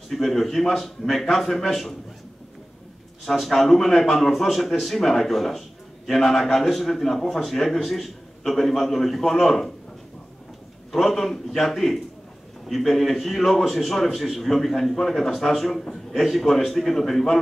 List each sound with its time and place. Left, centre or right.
0.1 s a man's voice: centre
3.3 s a man's voice: centre
10.9 s a man's voice: centre